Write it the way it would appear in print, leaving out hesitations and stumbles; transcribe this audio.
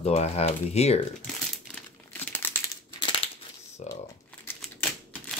Do I have here? So.